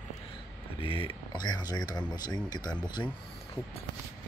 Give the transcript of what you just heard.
Jadi oke, langsung kita unboxing. Hup.